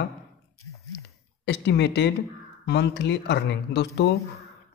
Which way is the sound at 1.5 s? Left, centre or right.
Left.